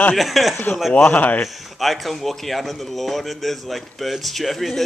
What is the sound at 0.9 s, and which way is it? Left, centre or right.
Speech, left.